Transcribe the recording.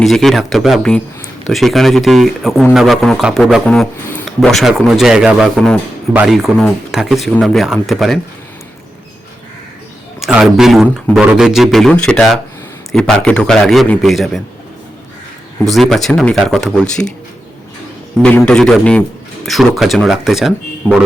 নিজেকেই ঢাকতে হবে আপনি। তো সেখানে যদি ওড়না বা কোনো কাপড় বা কোনো বসার কোনো জায়গা বা কোনো বাড়ির কোনো থাকে, সেগুলো আপনি আনতে পারেন। আর বেলুন, বড়দের যে বেলুন, সেটা এই পার্কে ঢোকার আগেই আপনি পেয়ে যাবেন। বুঝতেই পারছেন আমি কার কথা বলছি। বেলুনটা যদি আপনি সুরক্ষার জন্য রাখতে চান বড়।